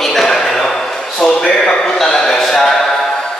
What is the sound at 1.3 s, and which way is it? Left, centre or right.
A man's voice, centre.